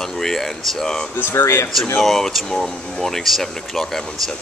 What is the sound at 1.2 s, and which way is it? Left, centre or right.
Speech, left.